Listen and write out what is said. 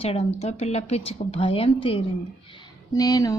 పిల్ల పిచ్చుక భయం తీరింది. నేను.